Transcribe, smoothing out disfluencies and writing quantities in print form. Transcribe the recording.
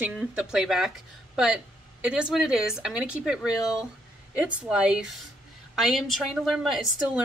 The playback, but it is what it is. I'm going to keep it real. It's life. I am trying to learn still.